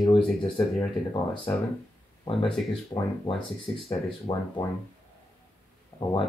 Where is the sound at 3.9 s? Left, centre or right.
Centre.